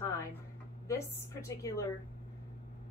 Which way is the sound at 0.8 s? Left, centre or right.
Centre.